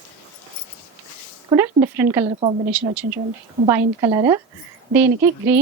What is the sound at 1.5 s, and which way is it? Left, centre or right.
Speech, centre.